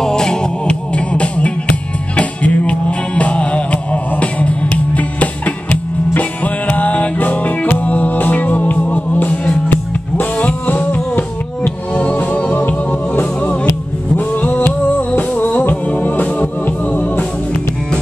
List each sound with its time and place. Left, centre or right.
0.0 s music: centre
0.7 s music: left
10.7 s music: left